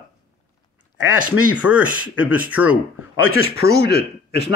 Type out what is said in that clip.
Ask me first if it's true. I just proved it. It's